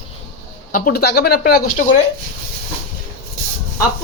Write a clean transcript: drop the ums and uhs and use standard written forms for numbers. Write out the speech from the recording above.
আপু একটু তাকাবেন আপনারা কষ্ট করে। আপু।